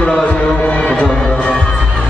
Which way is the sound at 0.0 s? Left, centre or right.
Left.